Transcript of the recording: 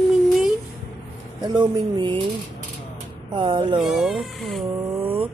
Ming Ming. Hello, Ming Ming. Hello. Oh.